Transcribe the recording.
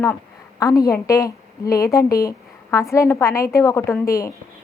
అని అంటే, లేదండి, అసలైన పని అయితే ఒకటి ఉంది.